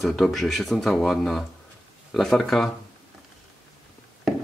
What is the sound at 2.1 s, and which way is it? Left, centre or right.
Speech, centre.